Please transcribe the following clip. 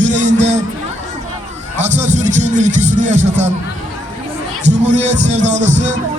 Yüreğinde Atatürk'ün ülküsünü yaşatan Cumhuriyet sevdalısı.